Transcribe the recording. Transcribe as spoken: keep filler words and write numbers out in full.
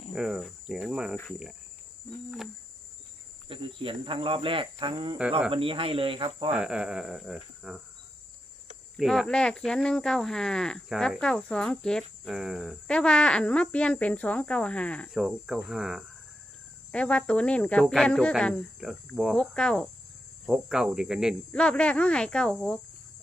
เออเนี่ยมันมาจังซี่แหละ อืม ก็คือเขียนทั้งรอบแรกทั้ง เออ รอบวันนี้ให้เลยครับพ่อ เออเออเออเออเออเอานี่ รอบ ละ แรกเขียนหนึ่งเก้าห้า ใช่ กับเก้าสองเจ็ด เออ แต่ว่าอันมาเปลี่ยนเป็นสองเก้าห้า สองเก้าห้า แต่ว่าตัวเน้นกับ ตัว เปลี่ยน กันตัวกัน คือกัน เออบอ หกเก้า หกเก้านี่ก็เน้น รอบแรกเขาให้เก้าหก